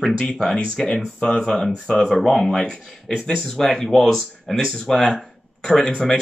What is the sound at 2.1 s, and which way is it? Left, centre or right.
Speech, centre.